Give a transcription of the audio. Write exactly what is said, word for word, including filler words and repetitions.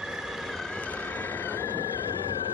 (no speech)